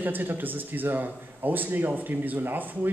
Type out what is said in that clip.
Erzählt habe, das ist dieser Ausleger, auf dem die Solarfolie.